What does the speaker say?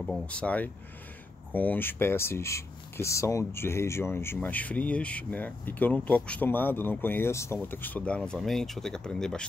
Bonsai com espécies que são de regiões mais frias, né? E que eu não estou acostumado, não conheço, então vou ter que estudar novamente, vou ter que aprender bastante.